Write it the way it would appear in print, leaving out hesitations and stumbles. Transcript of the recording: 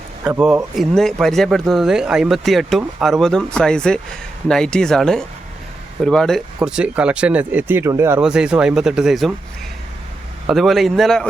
അപ്പോൾ ഇന്ന് പരിചയപ്പെടുത്തുന്നത് 58ഉം 60ഉം സൈസ് നൈറ്റീസാണ്. ഒരുപാട് കുറച്ച് കളക്ഷൻ എത്തിയിട്ടുണ്ട്, 60 സൈസും 58 സൈസും. അതുപോലെ ഇന്നലെ